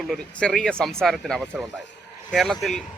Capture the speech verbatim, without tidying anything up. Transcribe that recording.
ഒരു ചെറിയ സംസാരത്തിന് അവസരമുണ്ടായത്. കേരളത്തിൽ.